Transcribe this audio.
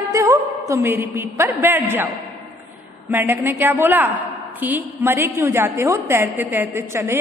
हो तो मेरी पीठ पर बैठ जाओ। मेंढक ने क्या बोला कि मरे क्यों जाते हो, तैरते तैरते चले।